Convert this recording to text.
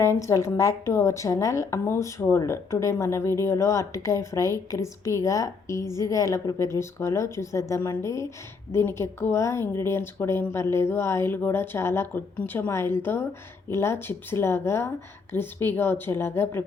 Friends, welcome back to our channel Ammu's World. Today మన వీడియోలో అరటికాయ ఫ్రై క్రిస్పీగా ఈజీగా ఎలా ప్రిపేర్ చేసుకోవాలో చూసేద్దామండి. దీనికి ఎక్కువ ఇంగ్రీడియంట్స్ కూడా ఏం పర్లేదు. ఆయిల్ కూడా చాలా కొంచెం ఆయిల్తో ఇలా చిప్స్ లాగా క్రిస్పీగా వచ్చేలాగా ప్రిపేర్.